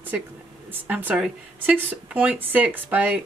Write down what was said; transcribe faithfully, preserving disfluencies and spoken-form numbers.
Six, I'm sorry, six point six by